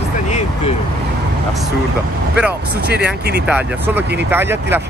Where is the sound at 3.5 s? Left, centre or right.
Centre.